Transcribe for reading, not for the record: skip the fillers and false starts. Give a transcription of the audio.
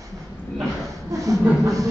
No.